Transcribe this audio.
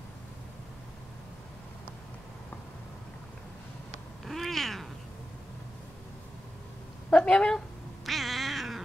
What, meow meow?